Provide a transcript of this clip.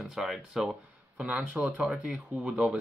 Right? So financial authority who would